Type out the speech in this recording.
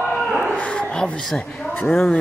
Obviously, it's the only